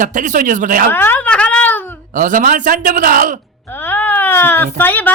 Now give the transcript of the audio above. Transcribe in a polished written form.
Tenis oynuyoruz burada ya. Al bakalım. O zaman sen de bunu al. Aa, sayı.